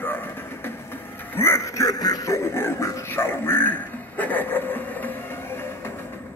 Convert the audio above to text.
Let's get this over with, shall we?